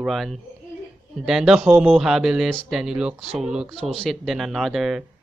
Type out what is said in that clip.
Run. Then the Homo habilis, then you look, so look, so sit, then another.